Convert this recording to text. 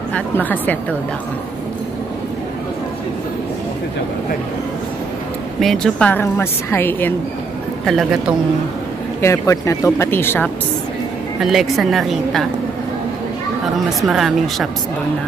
At makasettle down. Medyo parang mas high-end talaga tong airport na to, pati shops. Unlike sa Narita, parang mas maraming shops doon na.